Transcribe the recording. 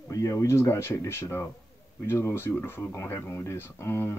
But yeah, we just gotta check this shit out. We just gonna see what the fuck gonna happen with this.